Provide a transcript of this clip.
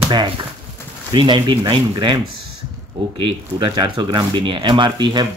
Bag 399 grams, okay, पूरा 400 ग्राम भी नहीं है। MRP है।